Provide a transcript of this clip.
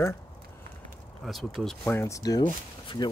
That's what those plants do. I forget.